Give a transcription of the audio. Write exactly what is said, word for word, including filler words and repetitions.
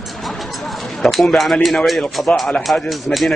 تقوم بعملية نوعية للقضاء على حاجز مدينة.